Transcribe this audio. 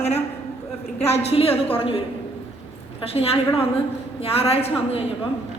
അങ്ങനെ ഗ്രാജ്വലി അത് കുറഞ്ഞു വരും. പക്ഷേ ഞാനിവിടെ വന്ന് ഞായറാഴ്ച വന്നു കഴിഞ്ഞപ്പം.